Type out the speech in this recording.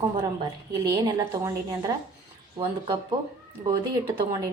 ಬರ್ರಿ. ಇಲ್ಲಿ ಏನೆಲ್ಲ ತೊಗೊಂಡೀನಿ ಅಂದ್ರೆ 1 ಕಪ್ಪು ಗೋಧಿ ಹಿಟ್ಟು ತೊಗೊಂಡೀನಿ.